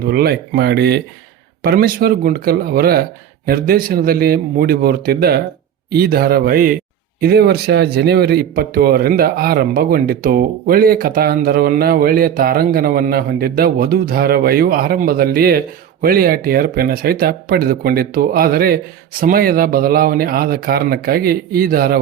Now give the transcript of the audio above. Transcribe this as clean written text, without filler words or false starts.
Like ಮಾಡಿ. ಪರಮೇಶ್ವರ್ ಗುಂಡ್ಕಲ್ ಅವರ ನಿರ್ದೇಶನದಲ್ಲಿ ಮೂಡಿಬರುತ್ತಿದ್ದ ಈ ಧಾರಾವಾಹಿ ಇದೇ ವರ್ಷ ಜನವರಿ 27ರಿಂದ ಆರಂಭಗೊಂಡಿತು. ಒಳ್ಳೆಯ ಕಥಾಹಂದರವನ್ನು, ಒಳ್ಳೆಯ ತಾರಾಂಗಣವನ್ನು ಹೊಂದಿದ್ದ ವಧು ಧಾರಾವಾಹಿಯು ಆರಂಭದಲ್ಲಿಯೇ ಒಳ್ಳೆಯ ಟಿಆರ್ಪಿಯನ್ನು ಸಹಿತ ಪಡೆದುಕೊಂಡಿತ್ತು. ಆದರೆ ಸಮಯದ ಬದಲಾವಣೆ ಆದ ಕಾರಣಕ್ಕಾಗಿ ಈ ಧಾರಾವಾಹಿ.